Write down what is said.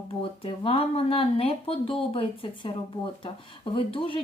Роботи. Вам вона не подобається, ця робота. Ви дуже